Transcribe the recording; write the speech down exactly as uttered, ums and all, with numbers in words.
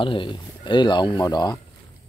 Thì ý lộn màu đỏ.